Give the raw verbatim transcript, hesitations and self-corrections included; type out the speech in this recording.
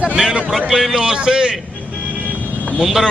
నేను ప్రొక్లైన్ లో వస్తే ముందర.